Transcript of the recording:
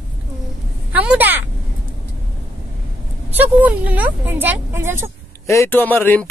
হামুদা চকু কোনটোনো? Angel, Angel চকু। এইটো আমাৰ ৰিম্পী।